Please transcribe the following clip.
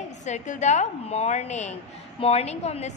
Circle the morning. Morning को हमने।